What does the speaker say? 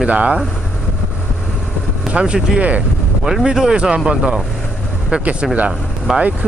잠시 뒤에 월미도에서 한 번 더 뵙겠습니다. 마이크.